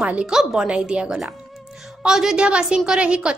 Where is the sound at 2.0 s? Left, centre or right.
Centre.